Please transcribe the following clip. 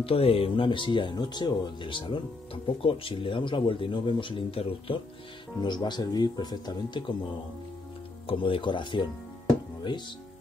De una mesilla de noche o del salón. Tampoco, si le damos la vuelta y no vemos el interruptor, nos va a servir perfectamente como decoración. Como veis.